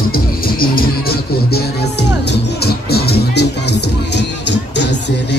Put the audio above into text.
E vem na coordenação, armando o passinho. A cena.